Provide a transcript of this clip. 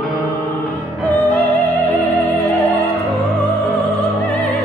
(no speech)